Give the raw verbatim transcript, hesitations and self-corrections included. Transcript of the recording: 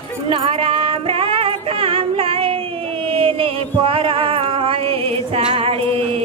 नराम्रा कामलाई नि पर है छाडी।